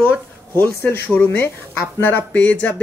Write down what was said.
Road wholesale শোরুমে আপনারা পেয়ে যাবেন।